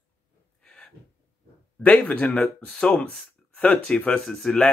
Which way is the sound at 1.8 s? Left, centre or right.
Left.